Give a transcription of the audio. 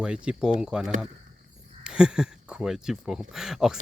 วยจีโปมก่อนนะครับ ขวยจีโปมออก